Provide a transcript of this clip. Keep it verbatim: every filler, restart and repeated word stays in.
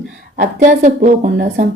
అత్యాశ పోకుండా.